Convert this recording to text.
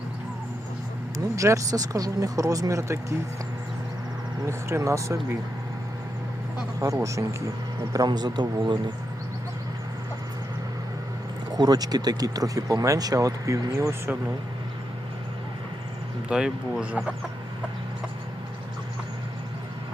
Ну, джерсі, скажу, в них розмір такий. Ні хрена собі. Хорошенький. Я прям задоволений. Курочки такі трохи поменше, а от півні ось, ну. Дай Боже.